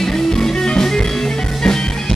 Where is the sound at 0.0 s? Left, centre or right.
Centre.